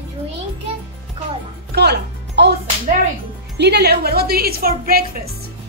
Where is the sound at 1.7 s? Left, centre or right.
Right.